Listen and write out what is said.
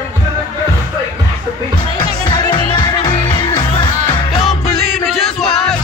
Don't believe me, just watch.